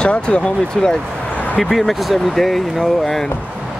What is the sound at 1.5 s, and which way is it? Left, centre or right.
Speech, centre.